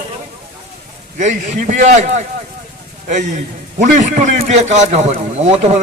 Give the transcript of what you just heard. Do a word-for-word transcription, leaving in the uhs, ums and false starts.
এই সিবিআই, এই পুলিশ টুলিশ দিয়ে কাজ হবে না। মমতা।